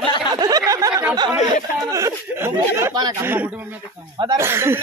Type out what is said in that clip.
હા, તારે.